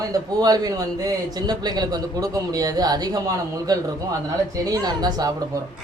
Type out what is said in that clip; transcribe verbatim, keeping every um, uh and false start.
இந்த பூவால் மீன் வந்து சின்ன பிள்ளைங்களுக்கு வந்து கொடுக்க முடியாது, அதிகமான முள்கள் இருக்கும். அதனால செனி நான் தான் சாப்பிட போகிறோம்.